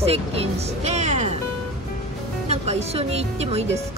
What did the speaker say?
接近して、なんか一緒に行ってもいいですか？